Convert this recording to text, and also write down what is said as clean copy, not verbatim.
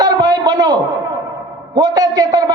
ચૈતરભાઈ બનો, પોતે ચૈતરભાઈ.